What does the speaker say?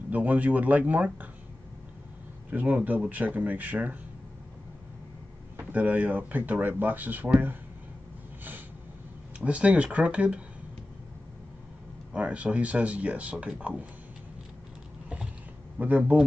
The ones you would like, Mark? Just want to double check and make sure that I picked the right boxes for you. This thing is crooked. All right, so he says yes. Okay, cool. But then boom.